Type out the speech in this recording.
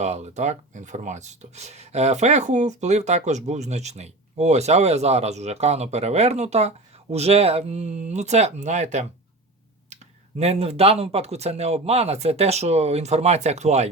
Так, інформацію. Феху вплив також був значний. Ось, але зараз уже Кано перевернута. Уже, ну це, знаєте, не в даному випадку це не обман, а це те, що інформація актуальна.